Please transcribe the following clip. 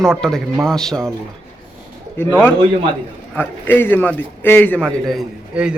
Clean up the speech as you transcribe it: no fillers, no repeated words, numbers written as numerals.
নটটা দেখেন মাশাআল্লাহ, এই নট ওই যে মাদিটা। আর এই যে মাদি, এই যে মাদিটা, এই যে।